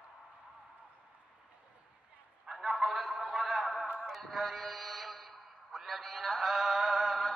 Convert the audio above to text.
أن قول الفضلاء الكريم والذين آمنوا.